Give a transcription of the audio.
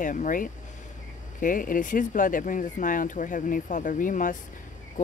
Him, right? Okay, it is His blood that brings us nigh unto our Heavenly Father. We must go.